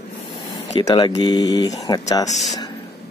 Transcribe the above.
Kita lagi ngecas.